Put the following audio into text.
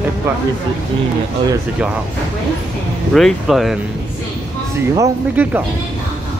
111年2月19号，瑞芬，喜欢那个搞。